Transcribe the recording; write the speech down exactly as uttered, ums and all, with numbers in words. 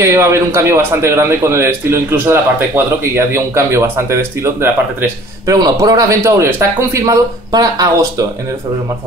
Que va a haber un cambio bastante grande con el estilo incluso de la parte cuatro, que ya dio un cambio bastante de estilo de la parte tres. Pero bueno, por ahora Vento Aureo está confirmado para agosto, enero, febrero, marzo.